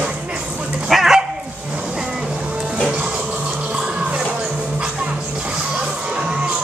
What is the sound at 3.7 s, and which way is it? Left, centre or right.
Music, centre.